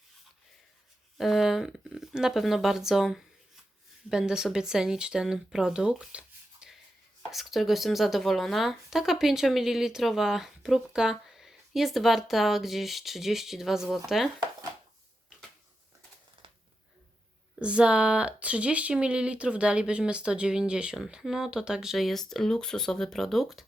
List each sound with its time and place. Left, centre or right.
1.2 s speech: centre
6.1 s a sound: right
7.3 s speech: centre
17.6 s speech: right
21.9 s speech: centre